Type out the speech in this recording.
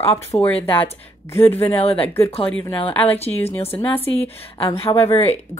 Opt for that good vanilla, that good quality vanilla. I like to use Nielsen Massey. However,